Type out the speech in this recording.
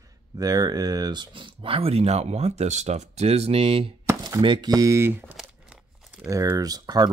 There is, why would he not want this stuff? Disney, Mickey, there's Hard